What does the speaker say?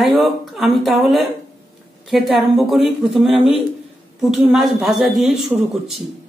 যাই হোক, আমি তাহলে খেতে আরম্ভ করি। প্রথমে আমি পুঁটি মাছ ভাজা দিয়ে শুরু করছি।